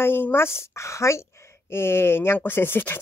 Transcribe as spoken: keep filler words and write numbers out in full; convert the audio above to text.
います。はい。えー、にゃんこ先生たち。